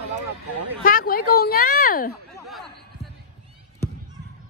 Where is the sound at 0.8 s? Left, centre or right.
Left.